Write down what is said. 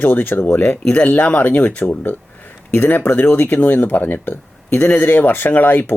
ചോദിച്ചതുപോലെ ഇതെല്ലാം അറിഞ്ഞു വെച്ചുകൊണ്ട് ഇതിനെ പ്രതിരോധിക്കുന്നു എന്ന് പറഞ്ഞിട്ട് ഇതിനെതിരെ വർഷങ്ങളായി.